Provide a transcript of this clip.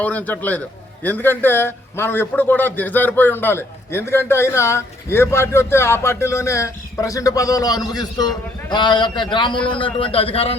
గౌరవించట్లేదు. ఎందుకంటే మనం ఎప్పుడు కూడా దిగజారిపోయి ఉండాలి. ఎందుకంటే అయినా ఏ పార్టీ వస్తే ఆ పార్టీలోనే ప్రెసిడెంట్ పదవులు అనుభవిస్తూ ఆ యొక్క గ్రామంలో ఉన్నటువంటి అధికారాన్ని.